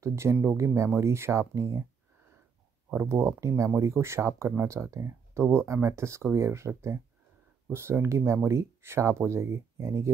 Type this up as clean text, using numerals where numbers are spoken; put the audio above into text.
तो जिन लोगों की मेमोरी शार्प नहीं है और वो अपनी मेमोरी को शार्प करना चाहते हैं तो वो अमेथिस्ट को वियर कर सकते हैं, उससे उनकी मेमोरी शार्प हो जाएगी, यानी कि।